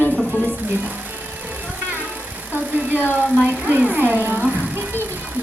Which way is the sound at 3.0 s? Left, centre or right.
Left.